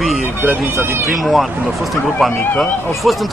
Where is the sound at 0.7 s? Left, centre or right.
Right.